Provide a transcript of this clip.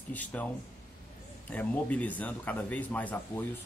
Que estão mobilizando cada vez mais apoios.